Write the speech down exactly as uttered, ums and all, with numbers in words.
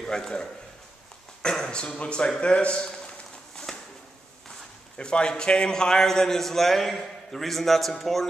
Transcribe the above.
Right there. So it looks like this. If I came higher than his leg, the reason that's important